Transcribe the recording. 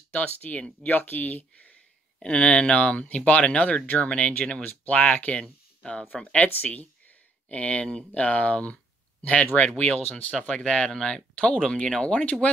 Dusty and yucky. And then he bought another German engine. It was black and from Etsy, and had red wheels and stuff like that. And I told him, you know, why don't you